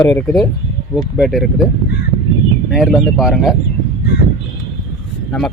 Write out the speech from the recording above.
இருக்குது, book bed இருக்குது. நேரில் வந்து பாருங்கள். நம்ம.